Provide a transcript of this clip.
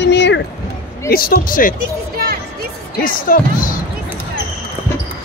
In here. He stops it. This is dance. This is He stops. This is dance.